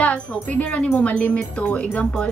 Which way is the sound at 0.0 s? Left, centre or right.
Left.